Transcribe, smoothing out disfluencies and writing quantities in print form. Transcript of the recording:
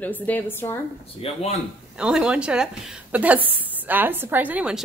It was the day of the storm. So you got one. Only one showed up. But that's, I was surprised anyone showed